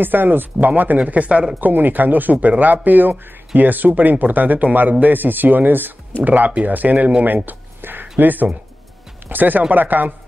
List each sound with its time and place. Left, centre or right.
0.0 s speech: right
7.4 s a sound: right
9.3 s speech: right